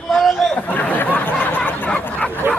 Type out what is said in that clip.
मारले।